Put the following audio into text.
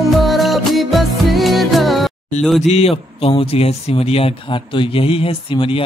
लो जी, अब पहुंच गए सिमरिया घाट। तो यही है सिमरिया।